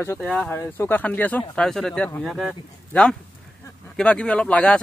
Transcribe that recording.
তাৰপিছত এয়া চৌকা খান্দি আছোঁ। তাৰপিছত এতিয়া ধুনীয়াকৈ যাম, কিবা কিবি অলপ লগা আছে।